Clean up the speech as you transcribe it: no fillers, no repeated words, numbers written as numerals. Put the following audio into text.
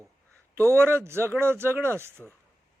तोवरच जगणं जगणं असतं.